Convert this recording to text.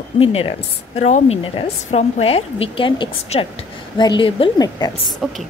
Minerals, raw minerals from where we can extract valuable metals. Okay.